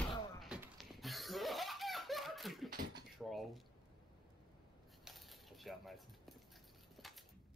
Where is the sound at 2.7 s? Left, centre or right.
Right.